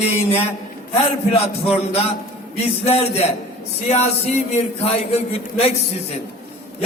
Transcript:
Her platformda bizler de siyasi bir kaygı gütmeksizin.